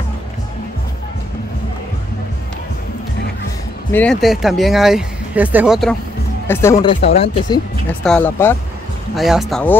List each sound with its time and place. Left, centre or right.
3.9 s speech: centre
8.0 s speech: centre